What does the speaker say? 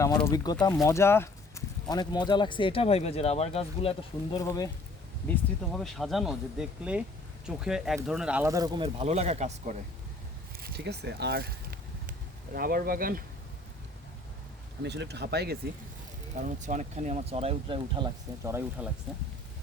আমার অভিজ্ঞতা মজা, অনেক মজা লাগছে এটা ভাইবে যে রাবার গাছগুলো এত সুন্দরভাবে বিস্তৃতভাবে সাজানো যে দেখলে চোখে এক ধরনের আলাদা রকমের ভালো লাগা কাজ করে, ঠিক আছে। আর রাবার বাগান আমি আসলে একটু হাঁপাই গেছি, কারণ হচ্ছে অনেকখানি আমার চড়াই উতরাই উঠা লাগছে, চড়াই উঠা লাগছে।